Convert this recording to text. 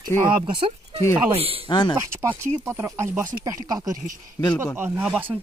آب گژھان تَلَے۔ اہن حظ۔ پَتہٕ چھِ یہِ پَتہٕ اَسہِ باسان پٮ۪ٹھٕ کۄکٕر ہِش۔ بِلکُل۔ پَتہٕ نہ باسان۔